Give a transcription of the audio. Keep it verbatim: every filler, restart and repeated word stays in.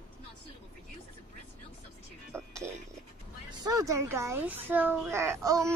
Not suitable for use as a breast milk substitute. Okay. So there, guys. So we are almost.